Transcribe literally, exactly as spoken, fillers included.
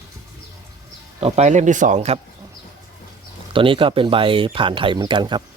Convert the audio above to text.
ต่อไปเล่มที่สองครับ ตัวนี้ก็เป็นใบผ่านไถเหมือนกันครับ